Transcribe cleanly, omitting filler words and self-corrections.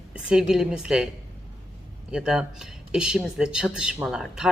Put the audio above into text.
Sevgilimizle ya da eşimizle çatışmalar,